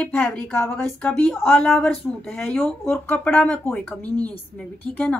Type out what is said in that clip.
Fabric आवेगा इसका भी, all over suit है यो, और कपड़ा में कोई कमी नहीं है इसमें भी, ठीक है ना।